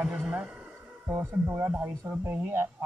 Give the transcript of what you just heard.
में, तो सिर्फ 200 या 250 रुपये ही।